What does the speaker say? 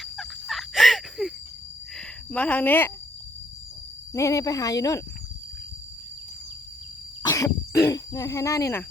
มาทางนี้ นี่ นี่ ไปหาอยู่นู่น เนี่ย ไฮ่นานี่น่ะ